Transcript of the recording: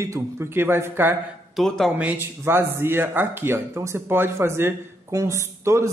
Porque vai ficar totalmente vazia aqui, ó. Então você pode fazer com todos.